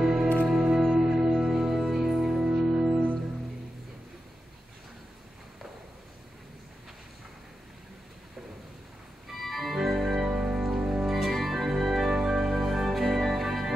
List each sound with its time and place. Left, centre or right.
0.0 s music: centre
9.4 s organ: centre
10.2 s music: right; by 13.7 s centre